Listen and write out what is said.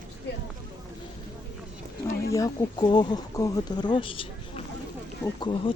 А як у кого дорожче, у кого.